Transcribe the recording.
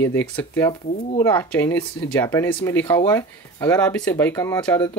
ये देख सकते हैं आप, पूरा चाइनीज जापानीज में लिखा हुआ है। अगर आप इसे बाई करना चाह रहे तो।